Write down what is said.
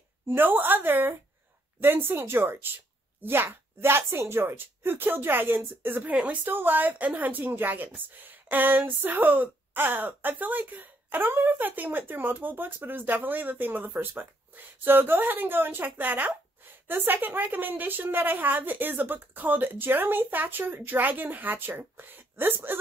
No other than St. George. Yeah, that St. George, who killed dragons, is apparently still alive and hunting dragons. And so I feel like, I don't remember if that theme went through multiple books, but it was definitely the theme of the first book. So go ahead and go and check that out. The second recommendation that I have is a book called Jeremy Thatcher, Dragon Hatcher. This is